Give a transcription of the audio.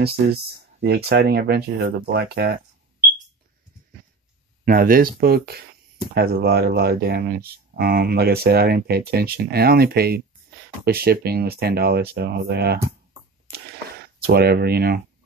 This is The Exciting Adventures of the Black Cat. Now this book has a lot of damage. Like I said, I didn't pay attention, and I only paid for shipping was $10, so I was like, it's whatever, you know.